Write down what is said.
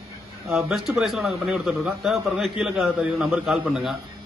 Best பிரைஸ்ல நாங்கள் பண்ணி கொடுத்துட்டு இருக்கோம். தேவைப்படுறவங்க கீழே தெரியுற நம்பருக்கு கால் பண்ணுங்க.